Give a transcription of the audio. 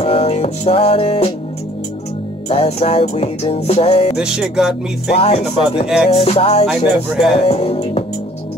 You shawty. Last night we didn't say. This shit got me thinking about the ex I never had.